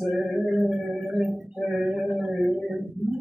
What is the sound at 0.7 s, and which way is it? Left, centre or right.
Gargling, right.